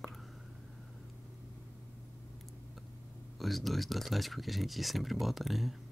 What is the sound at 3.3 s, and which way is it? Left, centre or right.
Speech, centre.